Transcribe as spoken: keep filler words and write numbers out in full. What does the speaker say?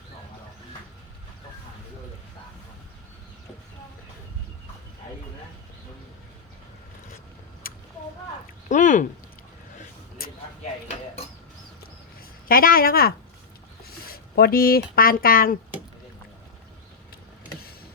อืม เล่นพักใหญ่เลยอะ ใช้ได้แล้วค่ะ พอดีปานกลาง